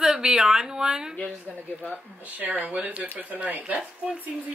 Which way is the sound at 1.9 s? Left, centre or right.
Right.